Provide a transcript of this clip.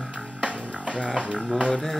Travel more than.